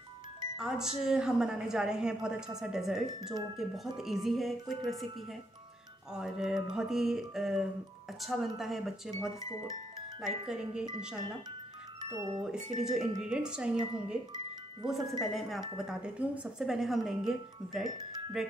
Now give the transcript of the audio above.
आज हम बनाने जा रहे हैं बहुत अच्छा सा डेज़र्ट जो कि बहुत इजी है, क्विक रेसिपी है और बहुत ही अच्छा बनता है, बच्चे बहुत इसको लाइक करेंगे इंशाल्लाह। तो इसके लिए जो इंग्रेडिएंट्स चाहिए होंगे वो सबसे पहले मैं आपको बता देती हूँ। सबसे पहले हम लेंगे ब्रेड। ब्रेड।